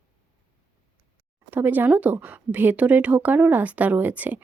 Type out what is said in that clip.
তবে জানো তো, ভেতরে ঢোকারও রাস্তা রয়েছে।